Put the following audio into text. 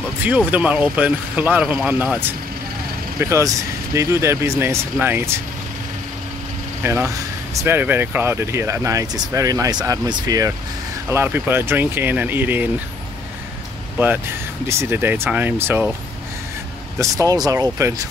A few of them are open, a lot of them are not, because they do their business at night. You know, it's very, very crowded here at night. It's very nice atmosphere. A lot of people are drinking and eating, but this is the daytime, so the stalls are open.